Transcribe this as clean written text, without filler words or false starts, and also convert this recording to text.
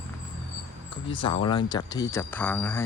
ก็พี่สาวกำลังจัดที่จัดทางให้